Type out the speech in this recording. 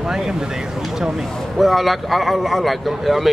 Like him today? You tell me. Well, I like him. I mean.